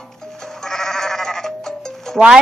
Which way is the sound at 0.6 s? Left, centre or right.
Centre.